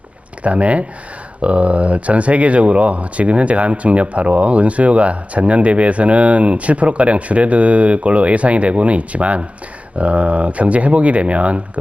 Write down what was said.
그 다음에 전 세계적으로 지금 현재 감염증 여파로 은수요가 전년 대비해서는 7%가량 줄어들 걸로 예상이 되고는 있지만 경제 회복이 되면